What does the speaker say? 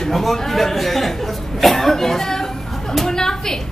Abang tidak berjaya. Filem Munafik.